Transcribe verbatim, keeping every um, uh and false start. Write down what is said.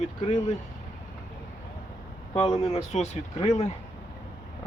Відкрили. Паливний насос відкрили.